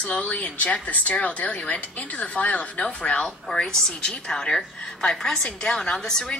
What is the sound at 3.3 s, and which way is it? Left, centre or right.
A woman's voice, centre.